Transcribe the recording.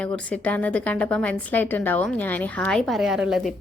കുറിച്ചിട്ടാണത് കണ്ടപ്പോൾ മനസ്സിലായിട്ടുണ്ടാവും. ഞാൻ ഹായ് പറയാറുള്ളത്.